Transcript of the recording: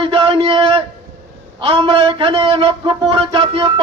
হৃদয় নিয়ে আমরা এখানে লক্ষ্মীপুর জাতীয়।